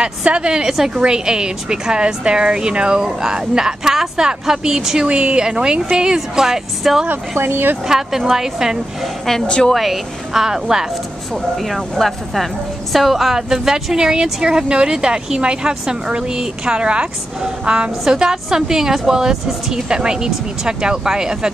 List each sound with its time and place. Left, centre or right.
0.0 s a woman's voice: right
5.0 s speech: right; by 7.0 s centre
7.3 s speech: right
7.9 s a woman's voice: centre
9.5 s speech: centre
9.8 s a woman's voice: centre
11.5 s a woman's voice: centre